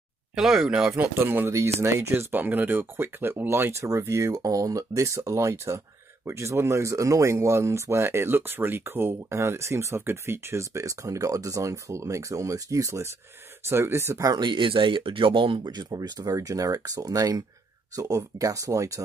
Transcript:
Hello, now I've not done one of these in ages, but I'm going to do a quick little lighter review on this lighter, which is one of those annoying ones where it looks really cool and it seems to have good features, but it's kind of got a design flaw that makes it almost useless. So this apparently is a Jobon, which is probably just a very generic sort of name, sort of gas lighter.